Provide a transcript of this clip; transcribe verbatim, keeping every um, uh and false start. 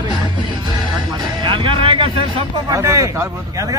यादगार रहेगा सर सबको बर्थडे। यादगार।